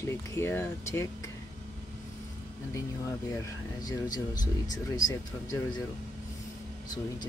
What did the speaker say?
Click here, check, and then you have here 00, so it's reset from 00. So